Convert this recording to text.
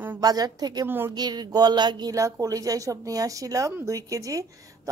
বাজার থেকে মুরগির গলা, গিলা, কলিজা সব নিয়ে আসছিলাম 2 কেজি। তো।